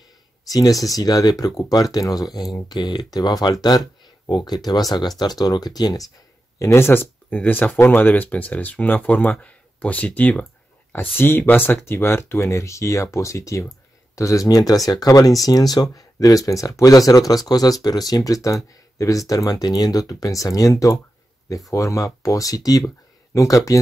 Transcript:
Sin necesidad de preocuparte en que te va a faltar o que te vas a gastar todo lo que tienes. De esa forma debes pensar, es una forma positiva. Así vas a activar tu energía positiva. Entonces, mientras se acaba el incienso, debes pensar. Puedes hacer otras cosas, pero siempre debes estar manteniendo tu pensamiento de forma positiva. Nunca pienses.